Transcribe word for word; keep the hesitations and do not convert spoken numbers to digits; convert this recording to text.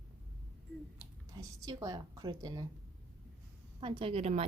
다시 찍어요. 그럴 때는 반짝이를.